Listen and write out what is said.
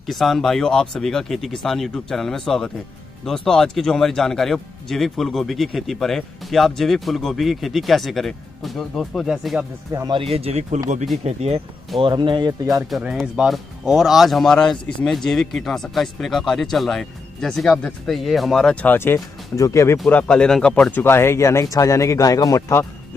किसान भाइयों, आप सभी का खेती किसान यूट्यूब चैनल में स्वागत है। दोस्तों, आज की जो हमारी जानकारी है जैविक फूल गोभी की खेती पर है कि आप जैविक फूल गोभी की खेती कैसे करें। तो दोस्तों, जैसे कि आप देख सकते हैं हमारी ये जैविक फूल गोभी की खेती है और हमने ये तैयार कर रहे हैं इस बार। और आज हमारा इसमें जैविक कीटनाशक का स्प्रे का कार्य चल रहा है। जैसे कि आप देख सकते हैं ये हमारा छाछ है जो कि अभी पूरा काले रंग का पड़ चुका है, यानी कि छाछ यानी कि गाय का मट्ठा।